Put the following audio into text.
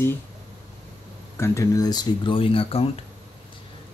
Continuously growing account.